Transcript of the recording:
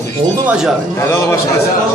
Oldu mu Hacı abi? Helal başkan.